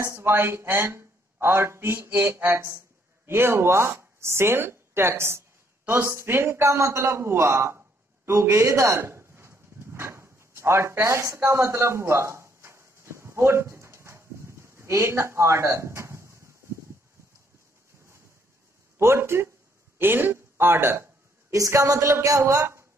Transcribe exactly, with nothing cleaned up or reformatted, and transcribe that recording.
S Y N और T A x, ये हुआ सिंटैक्स। तो सिन का मतलब हुआ टुगेदर और टैक्स का मतलब हुआ put in order, put in order. इसका मतलब क्या हुआ?